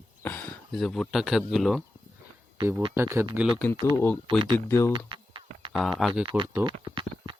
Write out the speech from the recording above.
এই যে ভুট্টা ক্ষেতগুলো, এই ভুট্টা ক্ষেতগুলো কিন্তু ওই দিক দিয়েও আগে করতো।